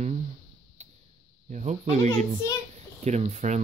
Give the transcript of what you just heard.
Yeah, hopefully we can get him friendly.